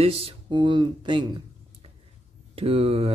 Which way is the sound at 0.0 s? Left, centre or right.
Right.